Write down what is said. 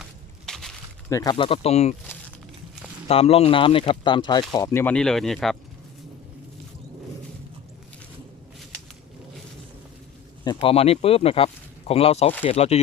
เนี่ยครับแล้วก็ตรง ตามร่องน้ำนี่ครับตามชายขอบนี่มานี่เลยนี่ครับ เนี่ยพอมานี่ปุ๊บนะครับ ของเราเสาเขตเราจะ